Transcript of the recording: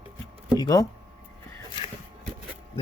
이거.